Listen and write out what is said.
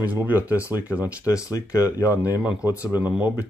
Izgubio te slike, znači te slike ja nemam kod sebe na mobitelu.